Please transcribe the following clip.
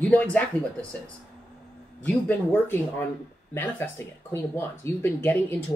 You know exactly what this is. You've been working on manifesting it, Queen of Wands. You've been getting into